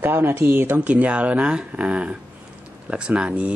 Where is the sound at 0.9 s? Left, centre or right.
Centre.